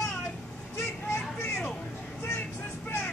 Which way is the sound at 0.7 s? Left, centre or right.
Left.